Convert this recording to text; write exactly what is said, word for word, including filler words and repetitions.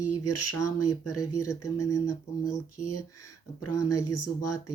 Віршами і перевірити мене на помилки, проаналізувати.